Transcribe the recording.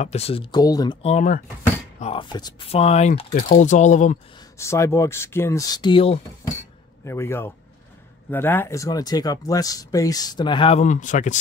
This is golden armor. Oh, fits fine. It holds all of them. CyborgSkin steel. There we go. Now that is going to take up less space than I have them, so I could